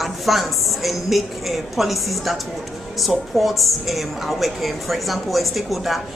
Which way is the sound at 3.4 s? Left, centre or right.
Centre.